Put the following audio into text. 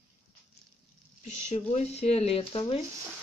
Пищевой фиолетовый.